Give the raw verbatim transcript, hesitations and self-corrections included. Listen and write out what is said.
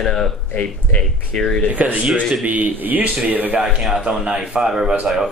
A, a, a period in history. Because it used to be, it used to be if a guy came out throwing ninety-five, everybody's like, okay.